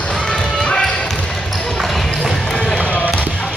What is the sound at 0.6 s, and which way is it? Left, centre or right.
Music, left.